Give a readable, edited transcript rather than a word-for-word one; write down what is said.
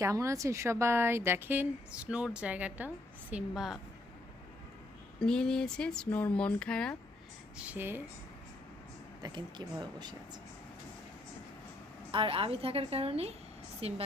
কেমন আছেন সবাই? দেখেন স্নোর জায়গাটা সিম্বা নিয়ে নিয়েছে। স্নোর মন খারাপ, সে দেখেন কিভাবে বসে আছে। আর আমি থাকার কারণে সিম্বা।